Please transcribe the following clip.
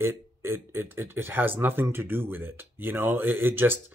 It has nothing to do with it. You know, it just.